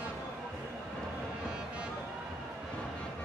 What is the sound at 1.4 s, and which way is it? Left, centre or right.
Music, centre.